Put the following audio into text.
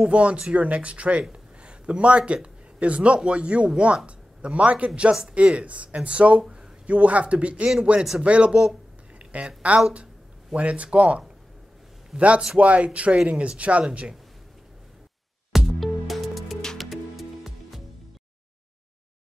Move on to your next trade. The market is not what you want. The market just is. And so you will have to be in when it's available and out when it's gone. That's why trading is challenging.